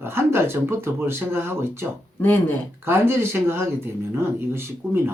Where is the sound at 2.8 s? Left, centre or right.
Right.